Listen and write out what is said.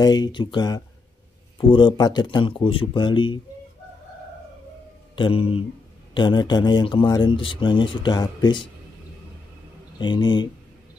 Juga Pura Patirtan Goa Subali, dan dana-dana yang kemarin itu sebenarnya sudah habis. Nah, ini.